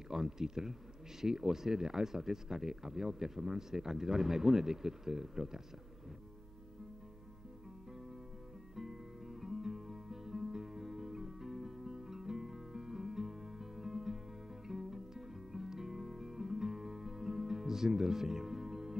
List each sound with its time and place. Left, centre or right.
0.1 s speech: centre
8.7 s music: centre